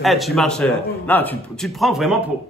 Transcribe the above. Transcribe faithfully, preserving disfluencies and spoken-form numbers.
Eh, tu marches. Euh, non, tu, tu te prends vraiment pour.